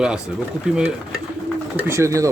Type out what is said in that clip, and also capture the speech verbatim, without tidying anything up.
Rasy, bo kupimy, kupi się niedobrze.